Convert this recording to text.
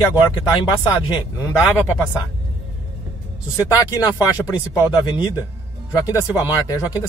Agora, porque tá embaçado, gente. Não dava pra passar. Se você tá aqui na faixa principal da avenida Joaquim da Silva Marta, é Joaquim da